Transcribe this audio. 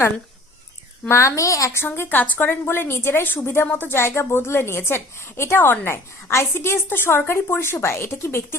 মা মেয়ে একসঙ্গে কাজ করেন বলে নিজেরাই সুবিধা মতো জায়গা বদলে নিয়েছেন, এটা অন্যায়। আইসিডিএস তো সরকারি পরিষেবা, এটা কি ব্যক্তিগত?